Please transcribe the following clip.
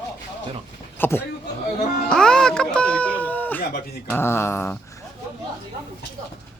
되나? 파포. 아, 아깝다. 이게 안 밟히니까. 아.